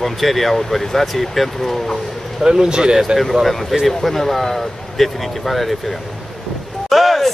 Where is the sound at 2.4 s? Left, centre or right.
Right.